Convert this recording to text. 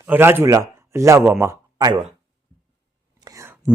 રાજુલા લાવવામાં આવ્યા.